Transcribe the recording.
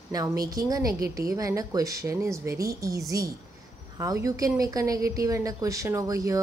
Now making a negative and a question is very easy. How you can make a negative and a question over here?